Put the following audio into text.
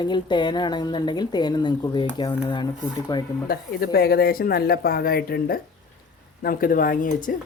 അല്ലെങ്കിൽ തേനാണെന്നുണ്ടെങ്കിൽ തേനും നിങ്ങൾക്ക് ഉപയോഗിക്കാവുന്നതാണ് കൂട്ടി കുഴയ്ക്കുമ്പോൾ. ഇതിപ്പോൾ ഏകദേശം നല്ല പാകമായിട്ടുണ്ട്. നമുക്കിത് വാങ്ങി വെച്ച്.